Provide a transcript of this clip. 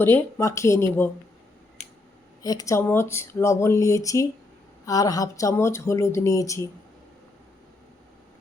করে মাখিয়ে নিব। 1 চামচ লবণ নিয়েছি আর হাফ চামচ হলুদ নিয়েছি।